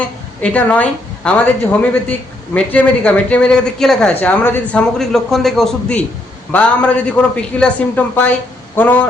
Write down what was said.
এটা নয়। আমাদের যে হোমিওপ্যাথিক মেটেরিয়া মেডিকাতে কী লেখা আছে, আমরা যদি সামগ্রিক লক্ষণ দেখে ওষুধ দিই বা আমরা যদি কোনো পিকুলিয়ার সিমটম পাই, কোনো